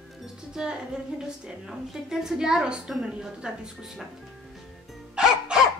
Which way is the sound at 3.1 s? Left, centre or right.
Centre.